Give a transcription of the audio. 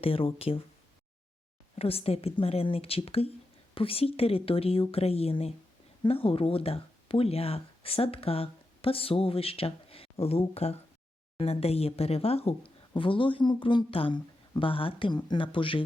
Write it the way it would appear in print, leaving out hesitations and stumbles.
Років. Росте підмаренник чіпкий по всій території України, на городах, полях, садках, пасовищах, луках. Надає перевагу вологим ґрунтам, багатим на поживні.